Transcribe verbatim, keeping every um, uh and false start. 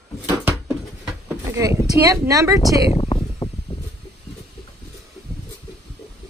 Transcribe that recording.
Okay, attempt number two.